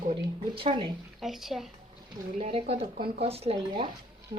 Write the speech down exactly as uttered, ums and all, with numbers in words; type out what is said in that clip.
করি, বুঝছো নে? আচ্ছা। এগুলারে কতক্ষণ কষলাইয়া।